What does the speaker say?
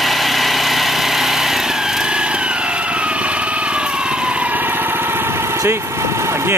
Chief, again.